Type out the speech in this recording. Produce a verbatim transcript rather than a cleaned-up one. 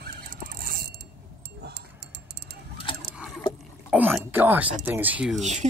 Oh my gosh, that thing is huge.